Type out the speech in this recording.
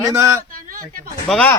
ना बघा.